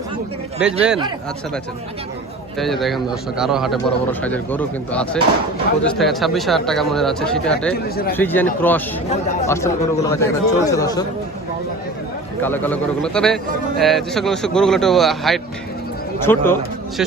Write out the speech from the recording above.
বেচবেন? আচ্ছা বেচেন। এই যে দেখেন দর্শক, আরো হাটে বড় বড় সাইজের গরু কিন্তু আছে। 25 থেকে 26 হাজার টাকা মনের আছে সিটি হাটে। ফ্রিজিয়ান ক্রস পার্সেল গরুগুলো বেচা কেনা চলছে দর্শক, কালো কালো গরুগুলো। তবে যে সকল গরুগুলো একটু হাইট ছোট সে।